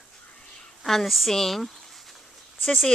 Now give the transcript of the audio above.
On the scene. Sissy.